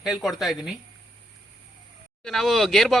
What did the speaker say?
ಹೇಳ್ಕೊಡ್ತಾ ಇದ್ದೀನಿ. ನಾವು ಗೇರ್.